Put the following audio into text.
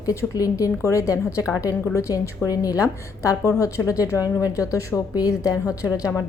কিছু clean tin করে দেন হচ্ছে কার্টেনগুলো চেঞ্জ করে নিলাম। তারপর হচ্ছিলো যে ড্রয়িং রুমের যত শো পিস, দেন হচ্ছিলো যে আমার।